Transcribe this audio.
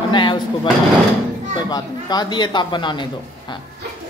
नहीं उसको बनाने, कोई बात नहीं, कह दिए तो आप बनाने दो। हाँ।